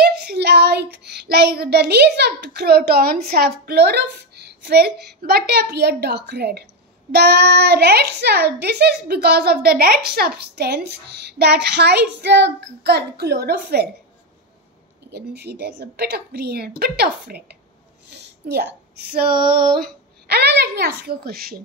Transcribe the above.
Leaves like the leaves of the crotons have chlorophyll, but they appear dark red. This is because of the red substance that hides the chlorophyll. You can see there's a bit of green and a bit of red. Yeah, so, and now let me ask you a question.